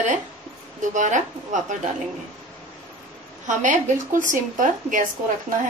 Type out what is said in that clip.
दोबारा वापस डालेंगे। हमें बिल्कुल सिम पर गैस को रखना है।